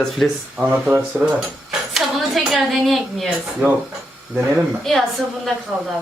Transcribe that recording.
Biraz Filiz anlatarak söyle de. Sabunu tekrar deneyek mi yarısı? Yok. Deneyelim mi? Ya sabunda kaldı.